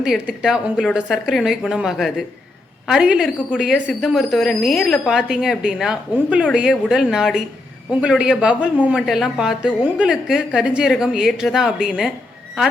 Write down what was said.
எடுத்துக்கிட்டா உங்களோட சர்க்கரை நோய் குணமாகாது. அருகில் இருக்கக்கூடிய சித்த மருத்துவரை நேரில் பார்த்தீங்க அப்படின்னா உங்களுடைய உடல் நாடி, உங்களுடைய பபுள் மூமெண்ட் எல்லாம் பார்த்து உங்களுக்கு கருஞ்சீரகம் ஏற்றதா அப்படின்னு.